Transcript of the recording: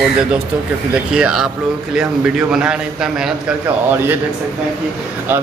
दे दोस्तों, क्योंकि देखिए आप लोगों के लिए हम वीडियो बना रहे हैं इतना मेहनत करके। और ये देख सकते हैं कि।